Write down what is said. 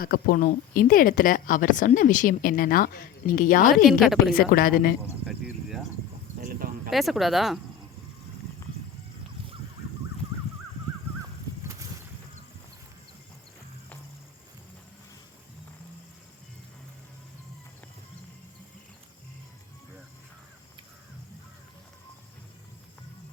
பார்க்க போனோம். இந்த இடத்துல அவர் சொன்ன விஷயம் என்னன்னா, நீங்க யாரும் இங்க பேசக்கூடாதுன்னு. பேசக்கூடாதா?